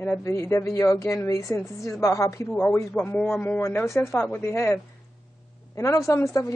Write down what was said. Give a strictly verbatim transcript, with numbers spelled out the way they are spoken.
And that video, that video again made sense. It's just about how people always want more and more and never satisfied with what they have. And I know some of the stuff.